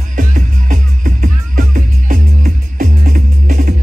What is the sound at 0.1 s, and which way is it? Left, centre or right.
Music, right.